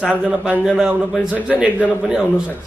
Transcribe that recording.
4 जना 5 जना आउन पनि सक्छन्, एकजना पनि आउन सक्छ।